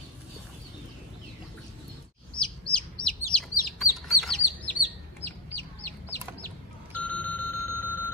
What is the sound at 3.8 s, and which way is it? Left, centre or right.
Bird, centre.